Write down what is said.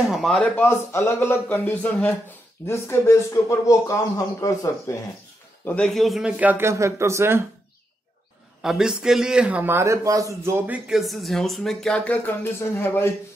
हमारे पास अलग अलग कंडीशन है जिसके बेस के ऊपर वो काम हम कर सकते हैं। तो देखिए उसमें क्या क्या फैक्टर्स हैं। अब इसके लिए हमारे पास जो भी केसेस हैं उसमें क्या क्या कंडीशन है भाई।